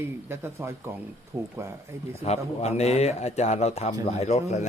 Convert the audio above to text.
ดัตตาซอยกล่องถูกกว่าไอ้ไปซื้อ ครับ เต้าหู้ วันนี้อาจารย์เราทำหลายรสเลยนะ